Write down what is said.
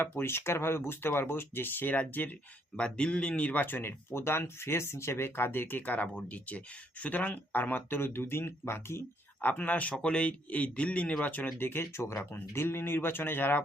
পরিষ্কারভাবে বুঝতে পারবো যে সে রাজ্যের বা দিল্লি নির্বাচনের প্রধান ফেস হিসেবে কাদেরকে কারা ভোট দিচ্ছে। সুতরাং আর মাত্র দুদিন বাকি, আপনারা সকলেই এই দিল্লি নির্বাচনের দিকে চোখ রাখুন। দিল্লি নির্বাচনে যারা